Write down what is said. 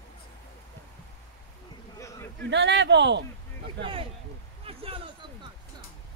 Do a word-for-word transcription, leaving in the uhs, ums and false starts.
I na lewą! Na prawą.